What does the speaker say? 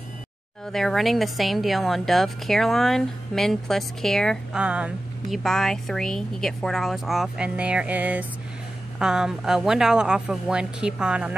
So they're running the same deal on Dove Careline, Men Plus Care. You buy 3, you get $4 off, and there is a $1 off of one coupon. I'm